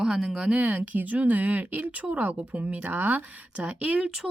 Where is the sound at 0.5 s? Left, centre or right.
Right.